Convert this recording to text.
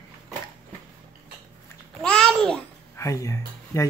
係啊，